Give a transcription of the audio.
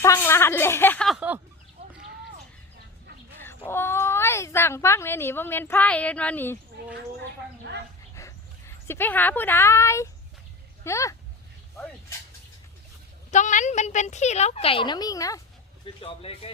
พังลานแล้ว โอ้ย สั่งพังเลยนี่ บ่แม่นไพ่เลยวะนี่ สิไปหาผู้ใด เฮ้อ ตรงนั้นมันเป็นที่เล้าไก่นะมิ่งนะ ไปจอบเลยใก